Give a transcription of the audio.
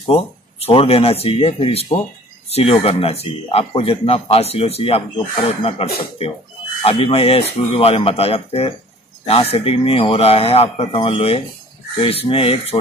को छोड़ देना चाहिए, फिर इसको स्लो करना चाहिए। आपको जितना फास्ट स्लो चाहिए आपके ऊपर उतना कर सकते हो। अभी मैं ये स्क्रू के बारे में बता, जब यहाँ सेटिंग नहीं हो रहा है आपका समझ लो ये, तो इसमें एक छोटा।